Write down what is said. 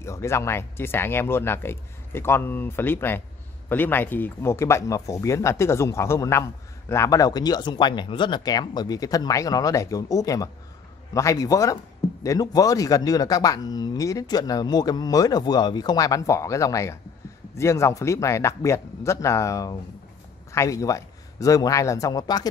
Ở cái dòng này chia sẻ anh em luôn là cái con Flip này thì một cái bệnh mà phổ biến là tức là dùng khoảng hơn một năm là bắt đầu cái nhựa xung quanh này nó rất là kém, bởi vì cái thân máy của nó để kiểu úp này mà nó hay bị vỡ lắm. Đến lúc vỡ thì gần như là các bạn nghĩ đến chuyện là mua cái mới là vừa, vì không ai bán vỏ cái dòng này cả. Riêng dòng Flip này đặc biệt rất là hay bị như vậy, rơi một hai lần xong nó toát hết.